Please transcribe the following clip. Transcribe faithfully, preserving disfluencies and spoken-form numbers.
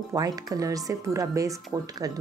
White colour से पूरा base coat कर दूँ।